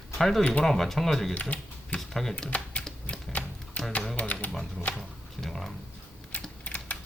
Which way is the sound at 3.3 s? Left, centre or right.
Left.